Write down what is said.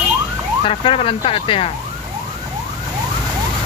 Travel balantak ateh ah.